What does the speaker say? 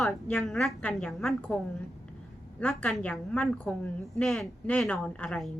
ยังรักกันอย่างมั่นคง รักกันอย่างมั่นคงแน่นอนอะไร